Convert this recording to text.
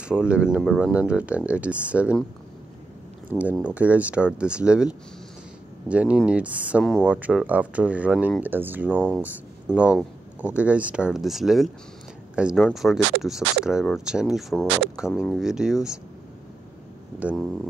4, level number 187. And then okay guys, start this level. Jenny needs some water after running as long. Okay guys, start this level. Guys, don't forget to subscribe our channel for more upcoming videos. Then.